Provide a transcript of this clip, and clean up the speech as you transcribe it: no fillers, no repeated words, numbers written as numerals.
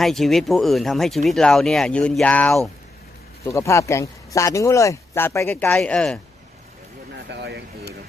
ให้ชีวิตผู้อื่นทำให้ชีวิตเราเนี่ย ยืนยาว สุขภาพแข็งสาดอย่างนู้นเลย สาดไปไกลๆเออ เดี๋ยวงวดหน้าจะเอาอย่างอื่น